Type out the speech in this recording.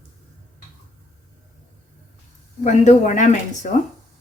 ಒಂದು ಒಣಮೆಣಸು.